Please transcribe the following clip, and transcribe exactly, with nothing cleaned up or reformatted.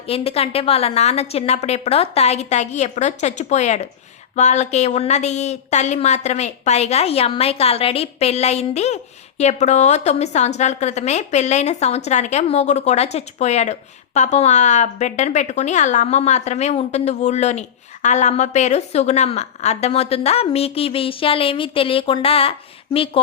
ఎందుకంటే వాళ్ళ నాన్న చిన్నప్పుడు ఎప్పుడో తాగి తాగి ఎప్పుడో చచ్చిపోయాడు. వాళ్ళకి ఉన్నది తల్లి మాత్రమే. పైగా ఈ అమ్మాయికి ఆల్రెడీ పెళ్ళయింది ఎప్పుడో తొమ్మిది సంవత్సరాల క్రితమే. పెళ్ళైన సంవత్సరానికే మొగుడు కూడా చచ్చిపోయాడు. పాపం ఆ బిడ్డను పెట్టుకుని వాళ్ళ అమ్మ మాత్రమే ఉంటుంది ఊళ్ళోని. వాళ్ళ అమ్మ పేరు సుగుణమ్మ. అర్థమవుతుందా మీకు? ఈ విషయాలు ఏమీ తెలియకుండా మీ.